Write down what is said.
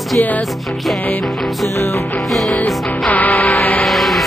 Tears came to his eyes.